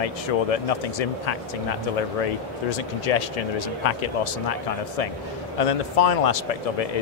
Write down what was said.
Make sure that nothing's impacting that delivery, there isn't congestion, there isn't packet loss and that kind of thing. And then the final aspect of it